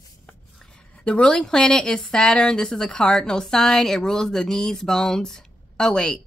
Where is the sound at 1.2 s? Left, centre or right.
Centre.